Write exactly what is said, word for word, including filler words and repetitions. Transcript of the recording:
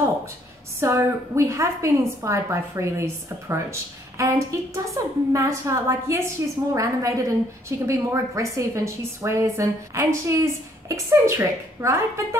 So we have been inspired by Freeli's approach, and it doesn't matter, like, yes, she's more animated and she can be more aggressive and she swears and, and she's eccentric, right? But